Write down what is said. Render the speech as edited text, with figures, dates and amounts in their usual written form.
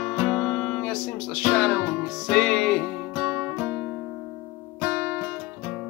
You seem so shiny when you sing.